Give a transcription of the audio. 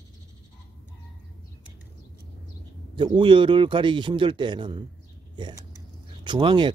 우열을 가리기 힘들 때에는 중앙에.